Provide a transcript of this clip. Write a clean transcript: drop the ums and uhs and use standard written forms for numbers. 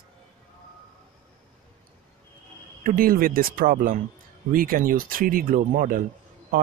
To deal with this problem, we can use 3D globe model or